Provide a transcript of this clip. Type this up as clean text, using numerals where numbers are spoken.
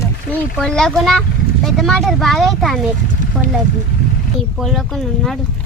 నీ పొల్లకున పెద్ద మాటలు బాగా అవుతాయి పొల్లకి. నీ పొల్లకు ఉన్నాడు.